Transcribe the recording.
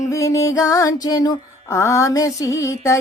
వినిగాంచెను ఆమె సీత.